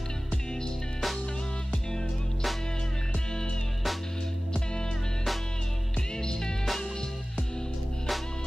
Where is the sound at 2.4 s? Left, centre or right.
Centre.